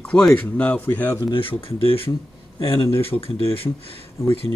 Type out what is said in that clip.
Equation. Now if we have initial condition and initial condition, and we can